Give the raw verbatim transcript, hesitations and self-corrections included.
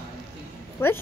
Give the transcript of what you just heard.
Where's